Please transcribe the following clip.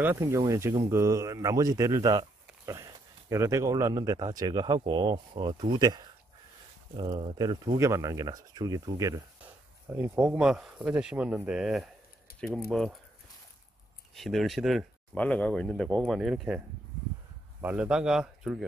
같은 경우에 지금 그 나머지 대를 다 여러 대가 올랐는데 다 제거하고 두 대, 대를 두 개만 남겨놨어요. 줄기 두 개를. 이 고구마 어제 심었는데 지금 뭐 시들시들 말라가고 있는데, 고구마는 이렇게 말르다가 줄기.